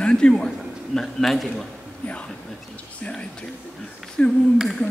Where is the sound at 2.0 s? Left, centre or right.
Centre.